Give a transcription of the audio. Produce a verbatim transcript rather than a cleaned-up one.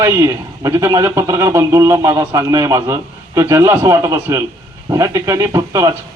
नाहीये. म्हणजे ते माझ्या पत्रकार बंधूंना माझा सांगणं आहे माझं, किंवा ज्यांना असं वाटत असेल, ह्या ठिकाणी फक्त राज.